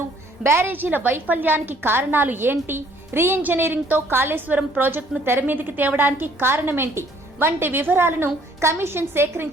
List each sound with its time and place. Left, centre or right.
0.4 s a woman's voice: right